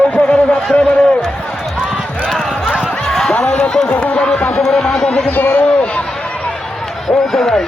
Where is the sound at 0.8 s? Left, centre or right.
Left.